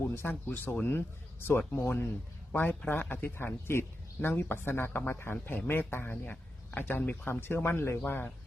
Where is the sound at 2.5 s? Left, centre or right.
Centre.